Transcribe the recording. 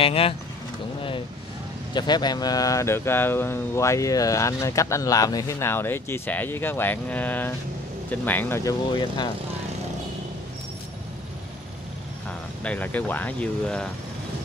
Á cũng cho phép em được quay anh cách anh làm này thế nào để chia sẻ với các bạn trên mạng nào cho vui anh ha. Đây là cái quả dưa.